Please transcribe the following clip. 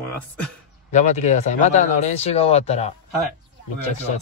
思います。頑張ってください。また練習が終わったら、はい。密着したい。